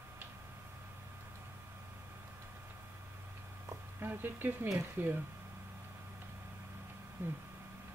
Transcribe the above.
Oh, it did give me a few.